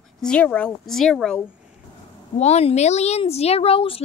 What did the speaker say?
0, 0. 1 million zeros.